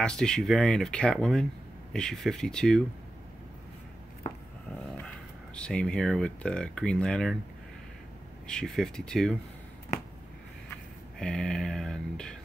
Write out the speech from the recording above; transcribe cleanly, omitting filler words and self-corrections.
Last issue variant of Catwoman, issue 52. Same here with the Green Lantern, issue 52. And